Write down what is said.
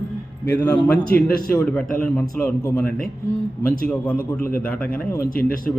మీరు నా మంచి ఇండస్ట్రీ ఒకటి పెట్టాలని మనసులో అనుకోమనండి. మంచిగా ఒక 100 కోట్లకి దాటంగానే మంచి ఇండస్ట్రీ.